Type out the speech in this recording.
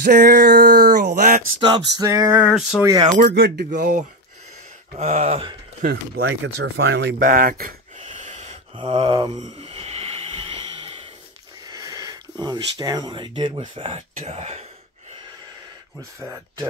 There, all that stuff's there. So yeah, we're good to go. Blankets are finally back. I don't understand what I did with that.